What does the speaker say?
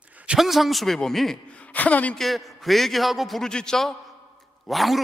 현상수배범이 하나님께 회개하고 부르짖자 왕으로